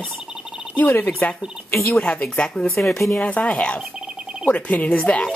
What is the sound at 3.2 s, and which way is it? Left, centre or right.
Speech, left.